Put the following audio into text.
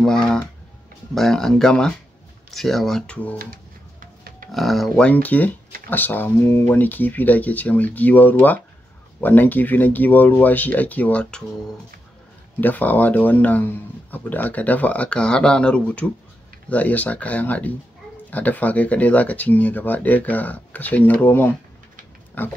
Kuma bayan an gama, sai a wato a wanke, a samu wani kifi da ake ce mai giwar ruwa. Wannan kifi na giwar ruwa shi ake wato dafawa da wannan abu da aka dafa aka haɗa na rubutu. Za a iya sa kayan haɗi a dafa, kai kaɗai za ka cinye gaba ɗaya ka shanye romon.